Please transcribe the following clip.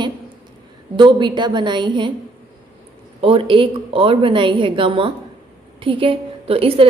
दो बीटा बनाई है और एक और बनाई है गामा, ठीक है। तो इस तरह।